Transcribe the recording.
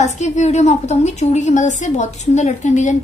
आज की वीडियो में आपको बताऊंगी चूड़ी की मदद से बहुत ही सुंदर लटकन डिजाइन।